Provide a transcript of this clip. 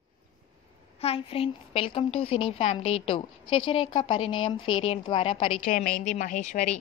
Hi friends, welcome to cine family 2. Sasirekha Parinayam serial ద్వారా పరిచయమైంది మహేశ్వరి.